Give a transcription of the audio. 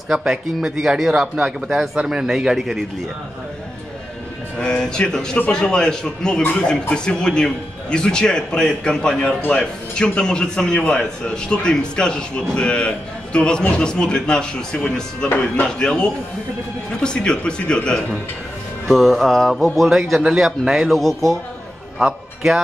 का पैकिंग में थी गाड़ी और आपने आके बताया सर मैंने नई गाड़ी खरीद ली है। Четан, что пожелаешь вот новым людям, кто сегодня изучает проект компании ArtLife, в чем-то может сомневается, что ты им скажешь, вот, кто, возможно, смотрит нашу сегодня с тобой наш диалог? Ну, пусть идет, да. तो वो बोल रहे हैं कि जनरली आप नए लोगों को आप क्या